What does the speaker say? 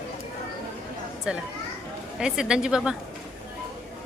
चला, काय सिद्धांजी बाबा.